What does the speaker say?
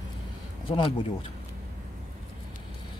Az olajbogyót.